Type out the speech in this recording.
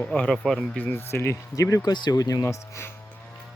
Агрофарм бізнес в селі Дібрівка. Сьогодні у нас